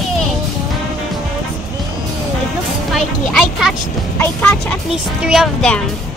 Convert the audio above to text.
It looks spiky. I catch at least 3 of them.